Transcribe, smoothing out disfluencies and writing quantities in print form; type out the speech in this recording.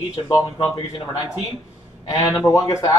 Each, and Bowman Chrome Pikachu number 19. And number 1 gets the